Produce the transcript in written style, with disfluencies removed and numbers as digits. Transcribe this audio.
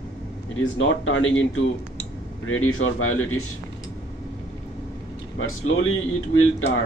It is not turning into reddish or violetish, but slowly it will turn.